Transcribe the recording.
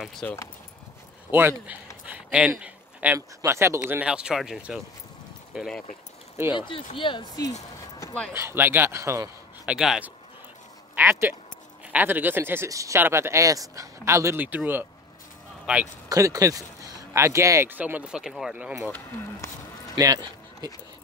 So, and my tablet was in the house charging, so it happened. Yeah. Just, yeah, see, like guys, after the guts and intestines shot up out the ass, I literally threw up, like, cause I gagged so motherfucking hard, no homo. Now,